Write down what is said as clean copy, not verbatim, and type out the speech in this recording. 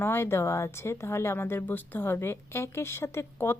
9 দেওয়া আছে, তাহলে আমাদের বুঝতে হবে একের সাথে কত।